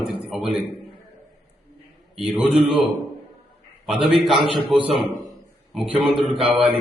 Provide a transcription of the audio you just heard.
అవ్వలేదు. ఈ రోజుల్లో పదవీ కాంక్ష కోసం ముఖ్యమంత్రులు కావాలి.